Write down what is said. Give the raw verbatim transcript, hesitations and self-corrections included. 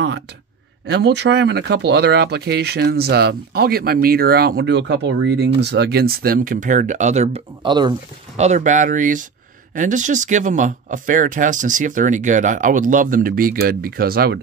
And we'll try them in a couple other applications. Uh, I'll get my meter out and we'll do a couple readings against them compared to other, other, other batteries. And just, just give them a, a fair test and see if they're any good. I, I would love them to be good because I would.